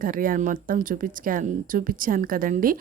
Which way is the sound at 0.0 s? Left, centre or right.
Right.